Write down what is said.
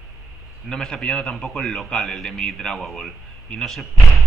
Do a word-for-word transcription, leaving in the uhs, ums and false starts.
No me está pillando tampoco el local, el de mi drawable. Y no sé.